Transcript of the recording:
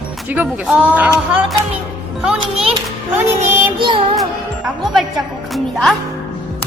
찍어보겠습니다. 하온이님, 악어 발자국 갑니다.